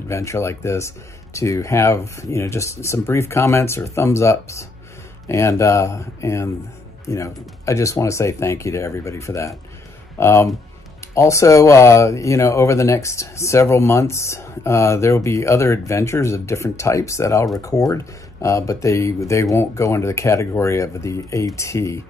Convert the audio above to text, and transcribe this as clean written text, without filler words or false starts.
Adventure like this to have, you know, just some brief comments or thumbs ups. And you know, I just want to say thank you to everybody for that. Also, you know, over the next several months, there will be other adventures of different types that I'll record, but they won't go into the category of the AT.